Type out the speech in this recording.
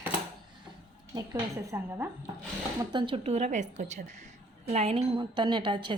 Neck వేసేసాం కదా, మొత్తం చుట్టూరా వేసుకోవచ్చు. లైనింగ్ మొత్తాన్ని అటాచ్.